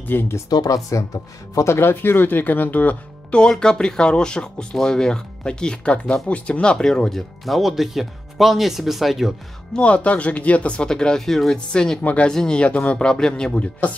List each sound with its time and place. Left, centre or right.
0.0 s speech: left
1.5 s speech: left
3.3 s speech: centre
9.8 s speech: left
10.8 s speech: centre
12.0 s speech: left
12.3 s speech: centre
13.1 s speech: centre
13.6 s speech: left